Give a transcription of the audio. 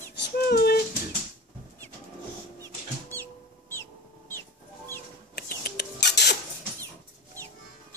Swallow it.